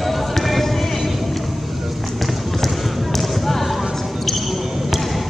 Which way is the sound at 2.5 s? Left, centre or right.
Centre.